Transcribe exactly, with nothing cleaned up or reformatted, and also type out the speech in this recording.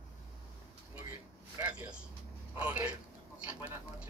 Muy bien, gracias. Ok. Buenas noches.